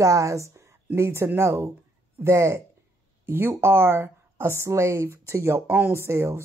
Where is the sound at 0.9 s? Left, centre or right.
Right.